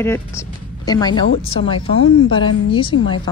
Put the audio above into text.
It in my notes on my phone, but I'm using my phone.